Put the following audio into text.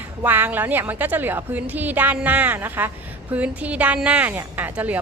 วางแล้วเนี่ยมันก็จะเหลือพื้นที่ด้านหน้านะคะ พื้นที่ด้านหน้าเนี่ยอาจจะเหลือ